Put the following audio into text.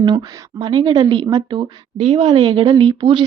ಮನೆಗಳಲ್ಲಿ ಮತ್ತು ದೇವಾಲಯಗಳಲ್ಲಿ.